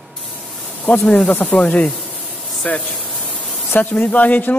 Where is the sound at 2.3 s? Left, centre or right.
Centre.